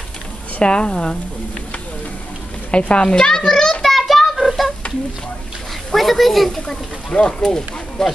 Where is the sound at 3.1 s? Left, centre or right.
Centre.